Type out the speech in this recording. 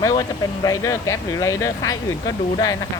ไม่ว่าจะเป็นไรเดอร์ Grab หรือไรเดอร์ค่ายอื่นก็ดูได้นะครับ